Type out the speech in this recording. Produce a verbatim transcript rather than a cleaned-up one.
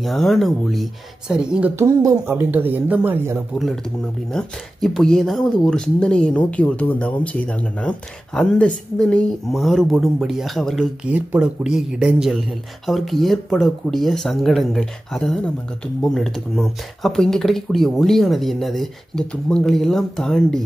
ஞான ஒளி. சரி, இங்கே துன்பம் அப்படின்றத எந்த மாதிரியான பொருள் எடுத்துக்கணும் அப்படின்னா, இப்போ ஏதாவது ஒரு சிந்தனையை நோக்கி ஒருத்தவங்க தவம் செய்தாங்கன்னா அந்த சிந்தனை மாறுபடும்படியாக அவர்களுக்கு ஏற்படக்கூடிய இடைஞ்சல்கள், அவருக்கு ஏற்படக்கூடிய சங்கடங்கள், அதை தான் நம்ம இங்கே துன்பம்னு எடுத்துக்கணும். அப்போ இங்கே கிடைக்கக்கூடிய ஒளியானது என்னது? இந்த துன்பங்களை எல்லாம் தாண்டி.